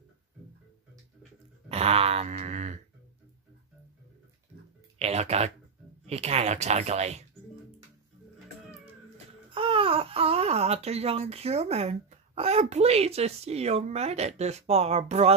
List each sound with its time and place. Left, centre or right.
1.7 s wail: right
4.9 s speech: right
9.5 s speech: right